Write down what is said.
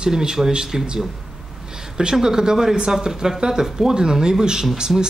Человеческих дел. Причем, как оговаривается автор трактата, в подлинном наивысшем смысле.